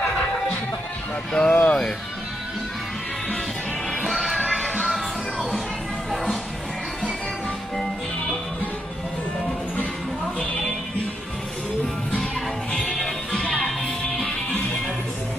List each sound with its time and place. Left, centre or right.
1.3 s speech: centre
1.6 s speech: left
4.0 s music: centre
7.7 s music: centre
12.7 s music: centre
13.3 s music: centre